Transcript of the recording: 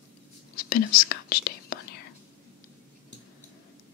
There's a bit of scotch tape on here.